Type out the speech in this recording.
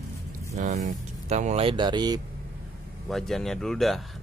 Dan kita mulai dari wajannya dulu dah.